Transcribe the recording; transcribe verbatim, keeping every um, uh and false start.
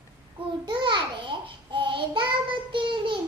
കൂട്ടുകാരെ, ഏതാപത്തിൽ.